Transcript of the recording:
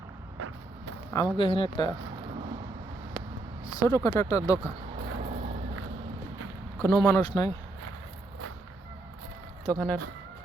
আমাকে এখানে একটা ছোটোখাটো একটা দোকান, কোনো মানুষ নাই দোকানের।